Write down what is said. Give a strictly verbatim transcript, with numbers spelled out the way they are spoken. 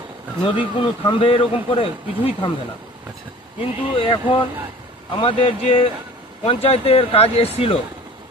নদী কোনো থামবে এরকম করে? কিছুই থামবে না। আচ্ছা। কিন্তু এখন আমাদের যে পঞ্চায়েতের কাজ এসেছিল।